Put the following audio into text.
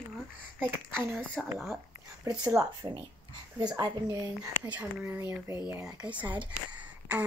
Like, I know it's not a lot, but it's a lot for me because I've been doing my channel nearly over a year, like I said.